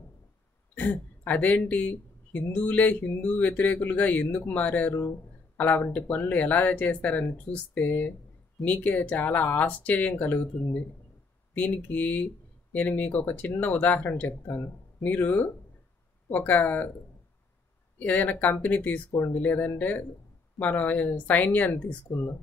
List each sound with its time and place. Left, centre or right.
0.7 s speech: left
17.9 s speech: left